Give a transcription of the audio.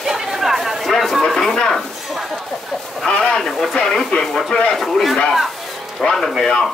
这样怎么听呢？好了，我叫你点，我就要处理了。我两个哦。